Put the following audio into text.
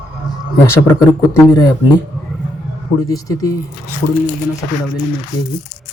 अशा प्रकारे कोथिंबीर आहे आपली. पुढे दिसते ती पुढील नियोजनासाठी लावलेली मेथी आहे ही.